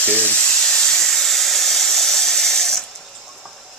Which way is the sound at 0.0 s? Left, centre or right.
Left.